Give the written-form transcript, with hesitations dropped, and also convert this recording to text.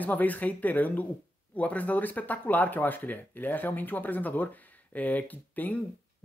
Mais uma vez reiterando o apresentador espetacular que eu acho que ele é. Ele é realmente um apresentador que tem